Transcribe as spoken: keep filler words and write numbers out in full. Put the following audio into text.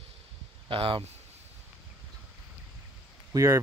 Um, we are.